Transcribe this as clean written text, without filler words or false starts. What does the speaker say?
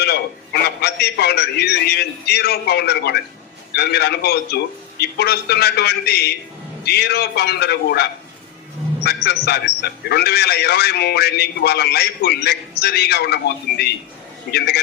లో ఉన్న ప్రతి founder, even zero founder కూడా, ఈరోజు మీరు అనుకోవచ్చు, ఇప్పుడు వస్తున్నటువంటి జీరో ఫౌండర్ కూడా సక్సెస్ సాధిస్తారు. 2023 ఎండింగ్ వాళ్ళ లైఫ్ లగ్జరీగా ఉండబోతుంది. ఇంకెంతకంటే.